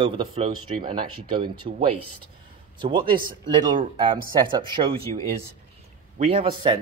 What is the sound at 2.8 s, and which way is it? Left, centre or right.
Speech, right.